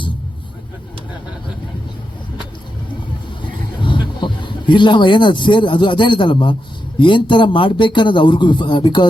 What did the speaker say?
ಇಲ್ಲಮ್ಮ, ಏನದು ಸೇರಿ ಅದು ಅದೇ ಹೇಳಿದಲ್ಲಮ್ಮ, ಏನ್ ಥರ ಮಾಡ್ಬೇಕನ್ನೋದು ಅವ್ರಿಗೂ because.